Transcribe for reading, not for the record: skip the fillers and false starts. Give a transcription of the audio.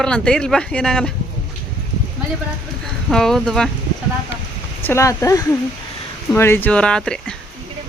ಬರಲ್ಲ ಅಂತ ಇರ್ಲಿ ಬಾ, ಏನಾಗಲ್ಲ. ಹೌದು ಬಾ, ಚಲೋ ಆತ. ಮಳೆ ಜೋರಾತ್ರಿ.